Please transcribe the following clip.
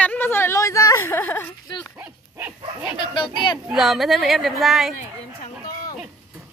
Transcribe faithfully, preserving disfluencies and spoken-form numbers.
Cắn mà sao lại lôi ra? Được. Được đầu tiên. Giờ mới thấy một em đẹp dai. Này, em trắng to.